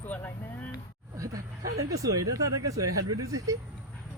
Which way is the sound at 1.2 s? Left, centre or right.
Right.